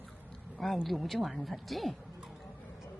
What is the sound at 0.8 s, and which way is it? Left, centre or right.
A woman's voice, centre.